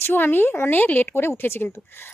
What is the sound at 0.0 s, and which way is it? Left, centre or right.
Speech, left.